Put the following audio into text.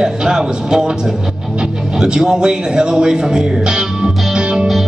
And I was born to look you one way the hell away from here.